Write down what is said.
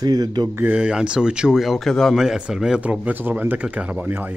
تريد تدق يعني تسوي تشوي أو كذا، ما ياثر، ما تضرب عندك الكهرباء نهائيا.